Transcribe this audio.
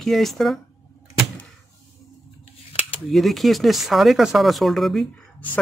किया इस तरह। ये देखिए इसने सारे का सारा सोल्डर अभी।